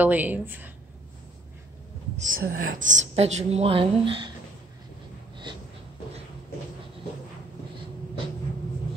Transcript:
Believe. So that's bedroom one.